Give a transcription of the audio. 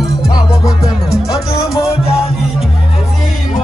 Na-agbagotenụ.